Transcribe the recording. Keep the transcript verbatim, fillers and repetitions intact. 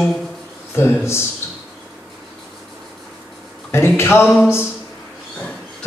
Thirst. And he comes.